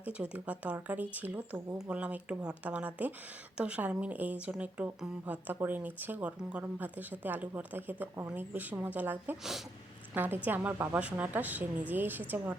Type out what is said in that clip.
যদিও বা তরকারি ছিল, তবুও বললাম একটু ভর্তা বানাতে। তো শারমিন এই জন্য একটু ভর্তা করে নিচ্ছে। গরম গরম ভাতের সাথে আলু ভর্তা খেতে অনেক বেশি মজা লাগবে। আর এই যে আমার বাবা সোনাটা, সে নিজেই এসেছে ভর্তা।